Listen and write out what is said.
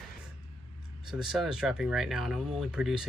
So the sun is dropping right now, and I'm only producing